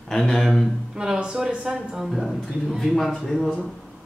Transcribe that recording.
En Maar dat was zo recent dan. Ja, 3, 4 maanden geleden was dat.